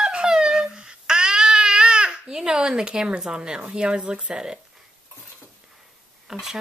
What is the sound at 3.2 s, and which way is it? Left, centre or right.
Speech, centre.